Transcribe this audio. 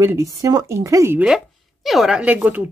Bellissimo, incredibile. E ora leggo tutto.